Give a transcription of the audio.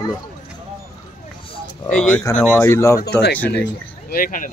এখানে I love Darjeeling.